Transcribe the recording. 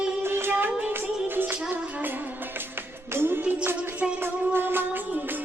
আমি যে দিশাহারা, দুটি চোখ যেন আমায়।